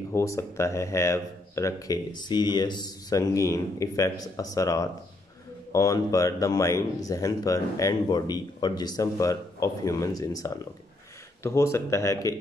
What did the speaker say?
हो सकता है, हैव रखे, सीरियस संगीन, इफ़ेक्ट्स असरात, ऑन पर, the mind जहन पर, एंड बॉडी और जिस्म पर, ऑफ ह्यूमंस इंसानों के। तो हो सकता है कि।